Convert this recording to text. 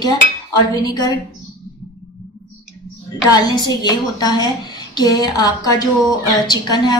है। और विनेगर डालने से ये होता है कि आपका जो चिकन है।